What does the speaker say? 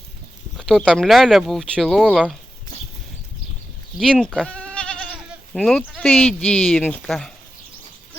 Хто там, Ляля був чи Лола? Дінка? Ну ти, Дінка.